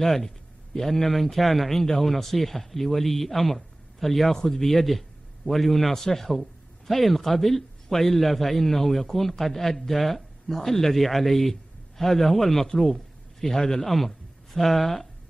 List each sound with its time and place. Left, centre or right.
0.0 s a man's voice: centre
13.8 s speech: centre